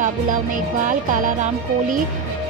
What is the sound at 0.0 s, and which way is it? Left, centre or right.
Speech, right.